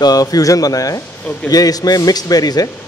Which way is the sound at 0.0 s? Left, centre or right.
Left.